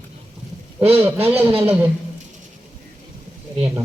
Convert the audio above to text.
ஓ, நல்லது நல்லது. சரி அண்ணா.